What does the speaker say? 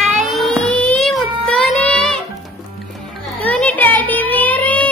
മുത്തൂനെ, teddy bear.